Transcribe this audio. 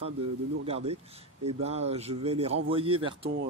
De nous regarder, et ben, je vais les renvoyer vers ton